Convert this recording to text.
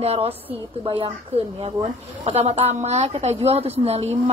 Rossi itu bayangkan ya bun. Pertama-tama kita jual 195.